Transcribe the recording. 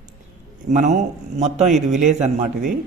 మనం మొత్తం ఇది విలేజ్ అన్నమాట. ఇది.